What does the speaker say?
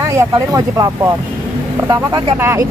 Ya kalian wajib lapor. Pertama kan karena itu.